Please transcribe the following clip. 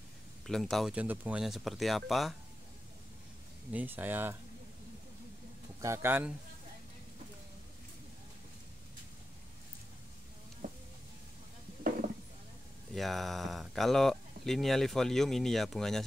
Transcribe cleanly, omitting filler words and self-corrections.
Belum tahu contoh bunganya seperti apa. Ini saya bukakan. Ya, kalau linearifolium ini ya bunganya